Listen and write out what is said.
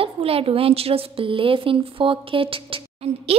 Adventurous place in Phuket. And